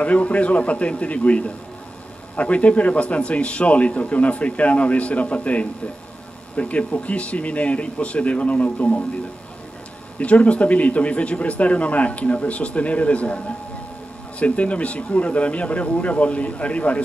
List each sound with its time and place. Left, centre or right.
0.0 s a man's voice: left
10.1 s a man's voice: left
14.4 s a man's voice: left